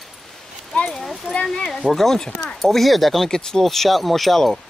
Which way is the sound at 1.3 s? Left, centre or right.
Right.